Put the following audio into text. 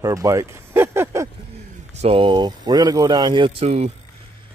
Her bike. So we're gonna go down here to